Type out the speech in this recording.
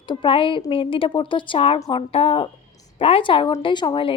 তো প্রায় মেহেন্দিটা পড়তো 4 ঘন্টা, প্রায় 4 ঘন্টাই সময় লেগে।